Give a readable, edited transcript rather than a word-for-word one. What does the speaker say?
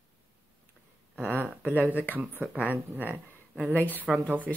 Below the Comfortband there. The lace front obviously.